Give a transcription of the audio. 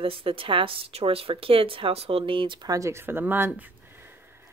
This is the tasks, chores for kids, household needs, projects for the month.